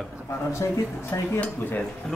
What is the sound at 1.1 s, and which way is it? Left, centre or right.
Speech, left.